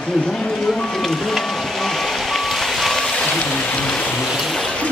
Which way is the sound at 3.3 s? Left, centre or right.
Centre.